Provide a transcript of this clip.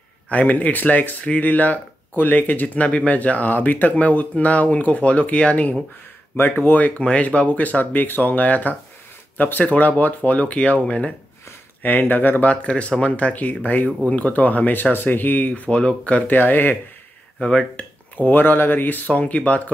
I mean it's like Sreeleela को लेके जितना भी मैं अभी तक मैं उतना उनको फॉलो किया नहीं हूँ, बट वो एक महेश बाबू के साथ भी एक सॉन्ग आया था, तब से थोड़ा बहुत फॉलो किया हूँ मैंने। एंड अगर बात करें समंथा की, भाई उनको तो हमेशा से ही फॉलो करते आए हैं, बट ओवरऑल अगर इस सॉन्ग की बात।